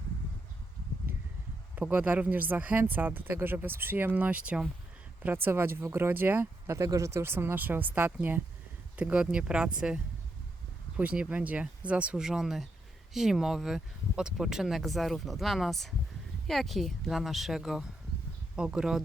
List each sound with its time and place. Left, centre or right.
1.7 s speech: centre